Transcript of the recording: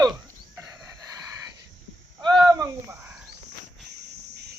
આ મંગુમા.